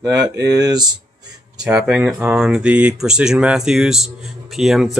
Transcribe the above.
That is tapping on the Precision Matthews PM.